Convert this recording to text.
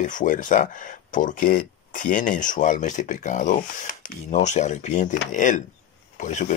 Fuerza porque tiene en su alma este pecado y no se arrepiente de él. Por eso que